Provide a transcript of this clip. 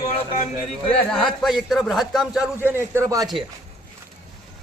હવે રાહત ભાઈ, એક તરફ રાહત કામ ચાલુ છે અને એક તરફ આ છે.